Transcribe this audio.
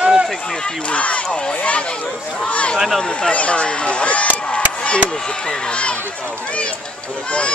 It'll take me a few weeks. I know there's not a hurry or nothing. Steelers are playing on Monday. Oh, yeah.